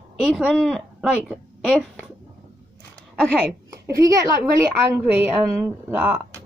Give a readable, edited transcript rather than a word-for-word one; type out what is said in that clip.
Even, like, if you get, like, really angry and that.